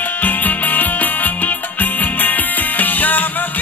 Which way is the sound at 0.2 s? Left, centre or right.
Left.